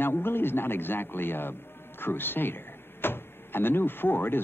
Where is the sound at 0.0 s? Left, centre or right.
Left.